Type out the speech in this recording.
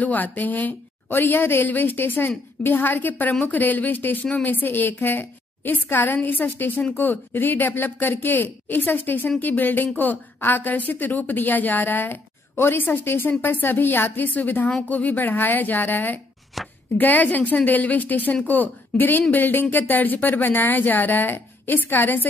आते हैं और यह रेलवे स्टेशन बिहार के प्रमुख रेलवे स्टेशनों में से एक है। इस कारण इस स्टेशन को रीडेवलप करके इस स्टेशन की बिल्डिंग को आकर्षित रूप दिया जा रहा है और इस स्टेशन पर सभी यात्री सुविधाओं को भी बढ़ाया जा रहा है। गया junction railway station को ग्रीन बिल्डिंग के तर्ज पर बनाया जा रहा है। इस कारण से।